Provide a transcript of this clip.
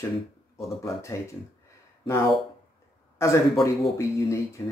Or the blood taken. Now, as everybody will be unique and